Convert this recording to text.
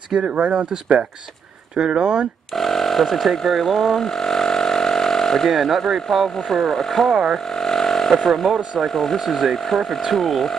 Let's get it right onto specs. Turn it on. Doesn't take very long. Again, not very powerful for a car, but for a motorcycle, this is a perfect tool.